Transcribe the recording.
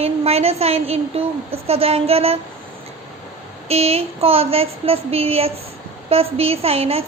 Minus sign into उसका जो angle है a cos x plus b x plus b sin x।